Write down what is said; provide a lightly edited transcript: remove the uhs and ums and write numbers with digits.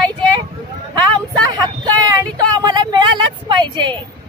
पाहिजे. हा आमचा हक्क आहे आणि तो आम्हाला मिळालाच पाहिजे.